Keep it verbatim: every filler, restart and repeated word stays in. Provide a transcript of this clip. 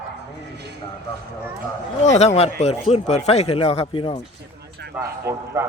โอ้ทางวัดเปิดฟืนเปิดไฟขึ้นแล้วครับพี่น้อง สร้างบุญสร้าง